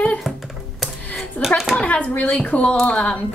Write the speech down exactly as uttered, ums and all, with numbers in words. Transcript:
So the pretzel one has really cool um,